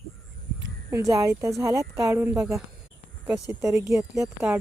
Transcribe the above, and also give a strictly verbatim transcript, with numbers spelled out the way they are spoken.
जाळी तर झाल्यात काढून बघा, कशी तरी घेतल्यात काढून.